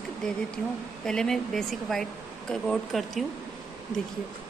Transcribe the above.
दे देती हूँ। पहले मैं बेसिक वाइट कोट करती हूँ। देखिए।